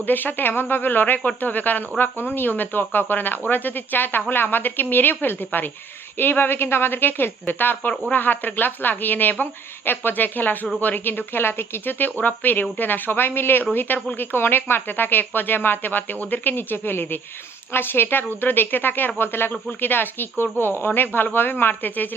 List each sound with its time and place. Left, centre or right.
0.0 s speech: left